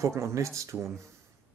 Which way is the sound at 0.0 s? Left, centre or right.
Right.